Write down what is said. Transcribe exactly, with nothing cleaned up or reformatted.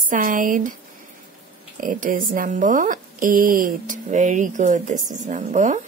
Side. It is number eight. Very good. This is number